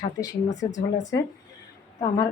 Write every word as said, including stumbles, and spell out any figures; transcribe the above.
সাথে শিং মাছের ঝোল আছে। তো আমার।